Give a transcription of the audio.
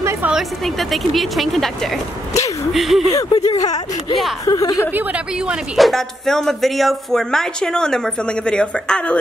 My followers to think that they can be a train conductor. With your hat? Yeah, you can be whatever you want to be. We're about to film a video for my channel, and then we're filming a video for Adilyn's.